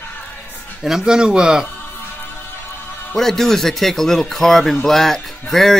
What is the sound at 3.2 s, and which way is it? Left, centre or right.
Speech, centre.